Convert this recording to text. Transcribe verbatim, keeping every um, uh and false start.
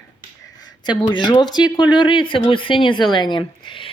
Це будуть жовті кольори, це будуть сині, зелені.